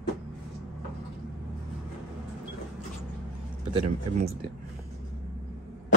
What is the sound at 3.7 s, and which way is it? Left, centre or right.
Speech, right.